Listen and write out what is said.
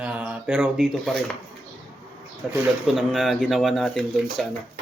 Pero dito pa rin. Katulad po ng ginawa natin doon sa ano.